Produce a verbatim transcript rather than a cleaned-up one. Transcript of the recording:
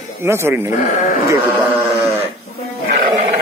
Na sori na la jël ko baax.